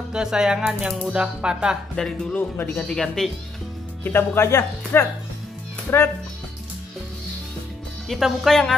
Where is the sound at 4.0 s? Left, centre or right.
Left.